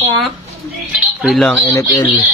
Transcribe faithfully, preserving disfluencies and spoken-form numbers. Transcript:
Free lang, N F L.